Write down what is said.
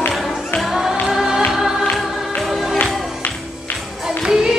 My side. I need.